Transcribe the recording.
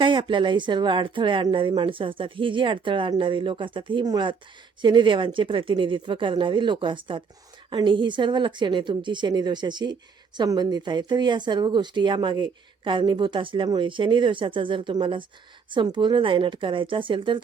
काही आपल्याला ही सर्व अडथळे आणणारी माणसं असतात. ही जी अडथळे आणणारी लोक असतात, ही मुळात शनिदेवांचे प्रतिनिधित्व करणारी लोकं असतात आणि ही सर्व लक्षणे तुमची शनिदोषाशी संबंधित आहे. तर या सर्व गोष्टी यामागे कारणीभूत असल्यामुळे शनिदोषाचा जर तुम्हाला संपूर्ण नायनाट करायचा असेल तर.